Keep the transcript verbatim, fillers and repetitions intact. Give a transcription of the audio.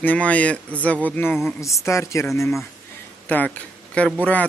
Немає заводного стартера, нема. Так, карбуратор.